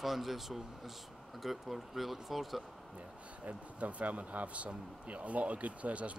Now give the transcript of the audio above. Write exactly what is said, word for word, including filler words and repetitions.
Fans, eh, so as a group we're really looking forward to it. Yeah, um, Dunfermline have some, you know, a lot of good players, as